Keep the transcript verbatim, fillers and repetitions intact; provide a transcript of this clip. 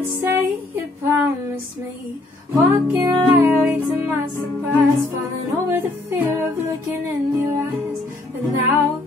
Say you promised me, walking lightly to my surprise, falling over the fear of looking in your eyes. But now.